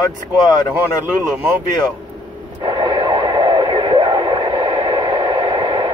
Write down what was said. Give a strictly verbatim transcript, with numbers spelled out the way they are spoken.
Squad, Honolulu, Mobile.